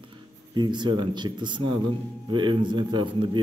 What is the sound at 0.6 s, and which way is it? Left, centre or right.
Speech, centre.